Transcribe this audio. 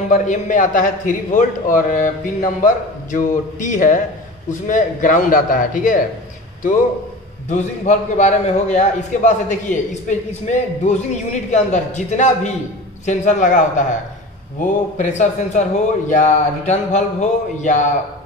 Number M में आता है 3 वोल्ट और पिन नंबर जो T है उसमें ग्राउंड आता है, ठीक है। तो डोजिंग वाल्व के बारे में हो गया। इसके बाद से देखिए इसमें डोजिंग यूनिट के अंदर जितना भी सेंसर लगा होता है, वो प्रेशर सेंसर हो या रिटर्न वाल्व हो या